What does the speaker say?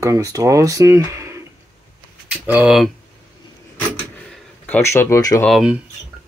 Gang ist draußen. Kaltstart wollte ich haben.